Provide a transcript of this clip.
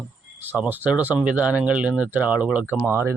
സമസ്തയുടെ സംവിധാനങ്ങളിൽ നിന്ന് ഇത്തരം ആളുകളൊക്കെ മാറി.